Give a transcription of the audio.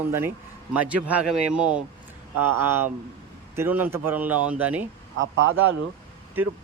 ఉందని, మధ్య భాగమేమో తిరువనంతపురంలో ఉందని, ఆ పాదాలు.